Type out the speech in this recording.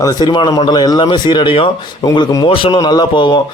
அந்த செரிமான மண்டலம் எல்லாமே சீரடையும். உங்களுக்கு மோஷனும் நல்லா போகும்.